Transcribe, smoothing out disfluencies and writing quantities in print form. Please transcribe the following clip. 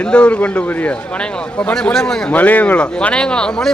எந்த ஊர் கொண்டு போறியா? மலையங்குளம்.